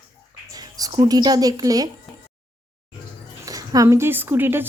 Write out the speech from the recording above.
স্কুটিটা দেখলে, আমি যে স্কুটিটা।